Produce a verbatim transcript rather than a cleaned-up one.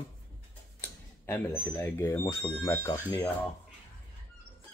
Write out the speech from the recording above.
Elméletileg most fogjuk megkapni a